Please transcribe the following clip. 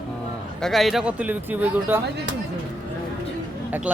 কাকা, এটা কত বিক্রি হবে গরুটা? 1 লাখ।